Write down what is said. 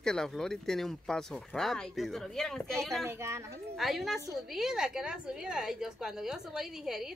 Que la Flori tiene un paso rápido. Ay, Dios, pero vieron, es que hay una subida, que era subida. Ay, Dios, cuando yo subo ahí ligerito.